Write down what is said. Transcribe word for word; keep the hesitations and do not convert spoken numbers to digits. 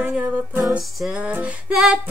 Of a poster that.